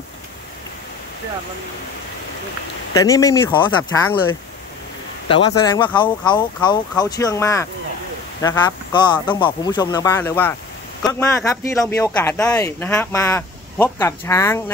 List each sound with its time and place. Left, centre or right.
2.9 s a man's voice: centre
5.6 s a man's voice: centre